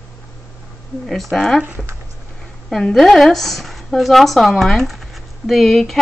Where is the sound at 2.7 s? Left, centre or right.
Centre.